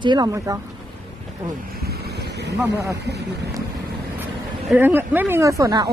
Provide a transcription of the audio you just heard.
จีเรามันก็ ไม่มีเงินสดนะ。